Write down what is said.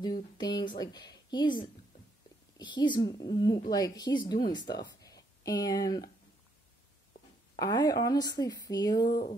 Do things. Like, he's doing stuff. And I honestly feel